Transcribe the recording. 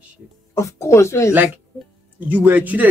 Of course, like you were treated.